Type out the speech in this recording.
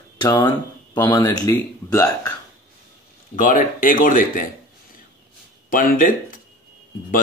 Turn permanently black. Got it? एक और देखते हैं। पंडित।